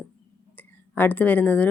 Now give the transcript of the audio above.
അടുത്ത് വരുന്നതൊരു